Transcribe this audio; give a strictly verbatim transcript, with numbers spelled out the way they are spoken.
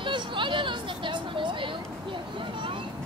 There's one of them still going.